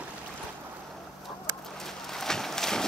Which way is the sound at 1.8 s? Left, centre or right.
Centre.